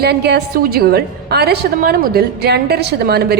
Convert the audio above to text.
And gas സൂചികകൾ 0.5% മുതൽ 2.5% വരെ.